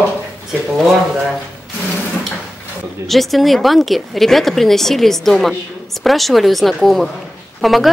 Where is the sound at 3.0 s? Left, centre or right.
Centre.